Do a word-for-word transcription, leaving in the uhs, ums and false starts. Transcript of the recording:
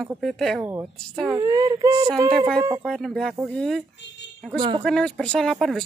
Aku pitik oh. Santai wae pokoknya nembe aku ki. Aku wis pokoknya wis bersalapan wis.